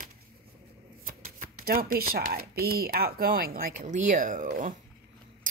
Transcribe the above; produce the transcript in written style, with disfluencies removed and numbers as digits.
Don't be shy. Be outgoing like Leo.